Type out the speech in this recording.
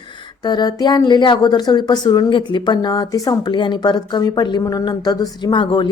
तर ती आणलेली अगोदर सगळी पसरून घेतली, पण ती संपली आणि परत कमी पडली म्हणून नंतर दुसरी मागवली.